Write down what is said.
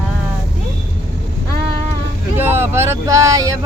જો ભરતભાઈ.